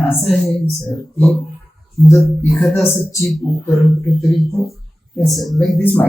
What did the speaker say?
असं आहे सर की समजा एखादं असं चीप उपकरण कुठेतरी, लाईक दिस.